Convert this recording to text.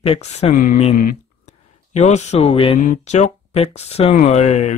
백성민, 요수 왼쪽 백성을.